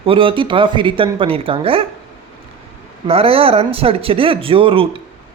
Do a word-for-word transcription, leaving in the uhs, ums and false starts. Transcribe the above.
ஒரு வாட்டி trophy return பண்ணியிருக்காங்க. நிறையா ரன்ஸ் அடித்தது ஜோ ரூட்.